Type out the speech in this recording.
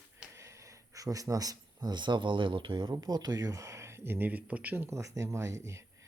Щось нас завалило тою роботою, і не відпочинку у нас немає, і.